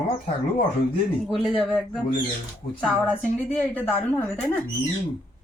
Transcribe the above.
আমার থাকলেও অসুবিধে নেই, গলে যাবে একদম। গলে যাবে কচি। চাওড়া চিংড়ি দিয়ে এটা দারুণ হবে, তাই না? হুম।